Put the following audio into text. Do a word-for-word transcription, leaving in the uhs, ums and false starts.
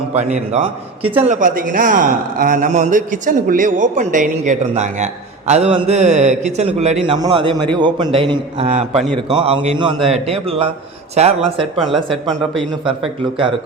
பண்ணியிருந்தோம். கிச்சனில் பார்த்தீங்கன்னா அஹ், நம்ம வந்து கிச்சனுக்குள்ளேயே ஓப்பன் டைனிங் கேட்டிருந்தாங்க. அது வந்து கிச்சனுக்குள்ளாடி நம்மளும் அதே மாதிரி ஓப்பன் டைனிங் பண்ணியிருக்கோம். அவங்க இன்னும் அந்த டேபிள்லாம் சேர்லாம் செட் பண்ணல. செட் பண்ணுறப்ப இன்னும் பர்ஃபெக்ட் லுக்காக இருக்கும்.